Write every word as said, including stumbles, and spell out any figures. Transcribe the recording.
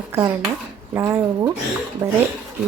ಕಾರಣ ನಾವು ಬರೀ.